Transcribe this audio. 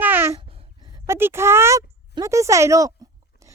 สวัสดีครับ มาแต่ใสลูก